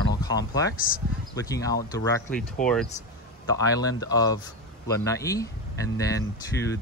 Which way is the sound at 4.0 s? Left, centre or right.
Centre.